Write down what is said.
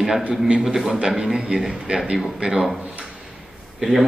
Final tú mismo te contamines y eres creativo, pero queríamos.